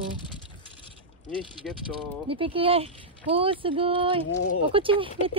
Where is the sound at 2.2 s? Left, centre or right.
Centre.